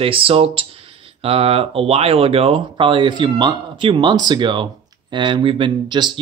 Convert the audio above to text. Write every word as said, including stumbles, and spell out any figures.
They soaked uh, a while ago, probably a few, mo- a few months ago, and we've been just